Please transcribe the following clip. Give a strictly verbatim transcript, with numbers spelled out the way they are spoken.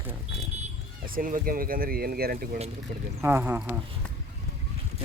Okay. ಹಸಿನ ಬಗ್ಗೆ ಬೇಕಂದ್ರೆ ಏನು ಗ್ಯಾರಂಟಿ ಕೊಡಂದ್ರೆ ಕೊಡ್ತೀನಿ. ಹಾಂ ಹಾಂ ಹಾಂ.